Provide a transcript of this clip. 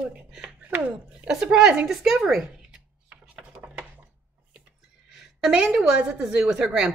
Oh, a surprising discovery. Amanda was at the zoo with her grandpa.